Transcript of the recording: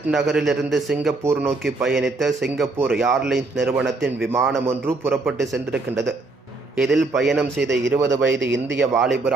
நகரிலிருந்து சிங்கப்பூர் நோக்கி பயணித்த சிங்கப்பூர் ஏர்லைன்ஸ் நிறுவனத்தின் விமானம் ஒன்று புறப்பட்டு சென்றிருக்கின்றது. இதில் பயணம் செய்த 20 வயது இந்திய வாலிபர்.